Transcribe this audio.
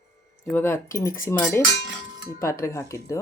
ಇವಾಗ ಅಕ್ಕಿ ಮಿಕ್ಸಿ ಮಾಡಿ ಈ ಪಾತ್ರೆಗೆ ಹಾಕಿದ್ದು.